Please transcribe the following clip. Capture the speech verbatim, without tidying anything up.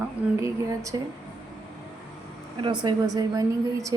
ઊંઘી ગયા છે. રસોઈ બસોઈ બની ગઈ છે.